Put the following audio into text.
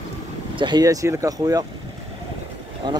تحياتي لك أخويا. أنا.